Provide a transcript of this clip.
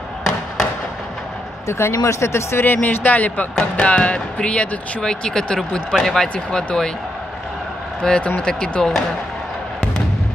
Так они, может, это все время и ждали, когда приедут чуваки, которые будут поливать их водой. Поэтому так и долго.